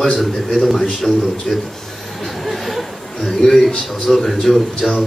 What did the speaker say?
为什么伯伯都蛮凶的？我觉得，因为小时候可能就比较。